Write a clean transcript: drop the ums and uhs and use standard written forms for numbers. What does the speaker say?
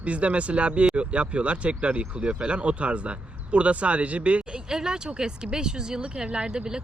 Bizde mesela bir yapıyorlar, tekrar yıkılıyor falan, o tarzda. Burada sadece bir Evler çok eski. 500 yıllık evlerde bile.